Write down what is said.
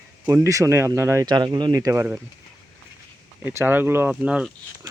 কন্ডিশনে আপনারা এই চারাগুলো নিতে পারবেন। এই চারাগুলো আপনার।